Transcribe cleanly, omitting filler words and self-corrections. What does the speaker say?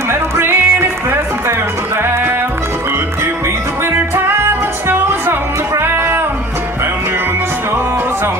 Meadow green is pleasant, there's no doubt. But give me the winter time when snow is on the ground. Round here when the snow is on.